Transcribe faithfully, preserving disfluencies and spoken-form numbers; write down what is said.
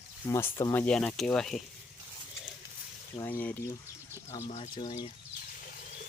મસ્ત મજાના કેવા છે. જો અહીંયા રહ્યું, આમાં જો અહીંયા.